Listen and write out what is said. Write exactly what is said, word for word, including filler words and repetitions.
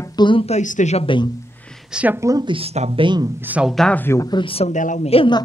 Planta esteja bem. Se a planta está bem, saudável, a produção dela aumenta. É.